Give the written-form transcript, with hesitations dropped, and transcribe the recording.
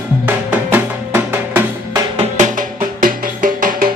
(no speech)